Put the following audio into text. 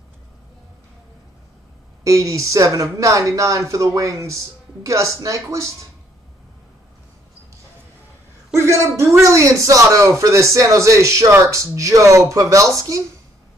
87 of 99 for the Wings, Gus Nyquist. We've got a Brilliance auto for the San Jose Sharks, Joe Pavelski.